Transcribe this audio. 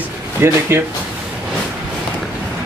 ये देखिए।